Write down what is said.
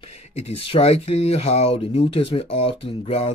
It is striking how the New Testament often grounds